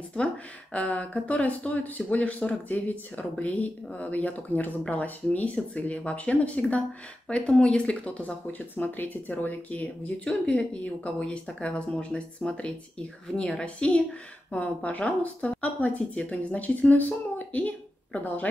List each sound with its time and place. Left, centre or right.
0.7 s speech: left
10.4 s speech: left